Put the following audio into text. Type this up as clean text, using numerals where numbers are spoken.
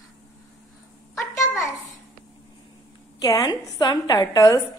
Octopus. Can some turtles